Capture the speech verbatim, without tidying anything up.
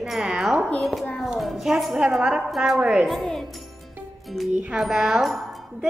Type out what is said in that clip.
Now, Here flowers. Yes, we have a lot of flowers. What is? How about